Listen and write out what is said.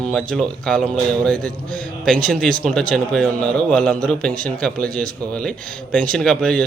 మధ్యలో కాలంలో ఎవరైతే పెన్షన్ తీసుకుంటూ చనిపోయి ఉన్నారో వాళ్ళందరూ పెన్షన్కి అప్లై చేసుకోవాలి. పెన్షన్కి అప్లై.